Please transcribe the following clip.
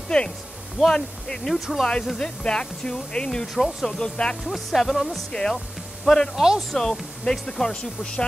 Things. One, it neutralizes it back to a neutral, so it goes back to a 7 on the scale, but it also makes the car super shiny.